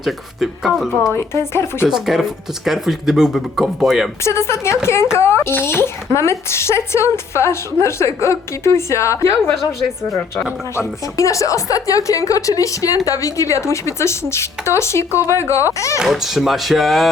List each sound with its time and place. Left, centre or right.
0.0 s speech: centre
1.1 s a woman's voice: left
1.9 s speech: centre
4.2 s a woman's voice: left
16.0 s speech: centre